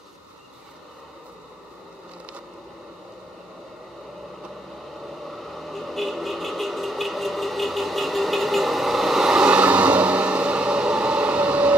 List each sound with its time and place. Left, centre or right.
5.0 s vehicle: centre
9.4 s vehicle: right